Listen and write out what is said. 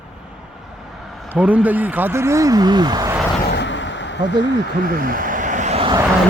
도로인데 이 가드레일이 큰 거 있네.